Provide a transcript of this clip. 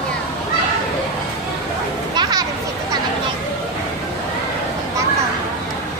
Dah harus itu tangannya. Gatel.